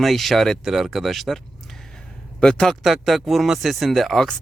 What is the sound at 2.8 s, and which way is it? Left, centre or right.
Speech, centre.